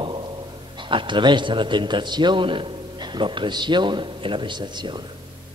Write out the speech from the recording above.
Attraversa la tentazione, l'oppressione e la vessazione.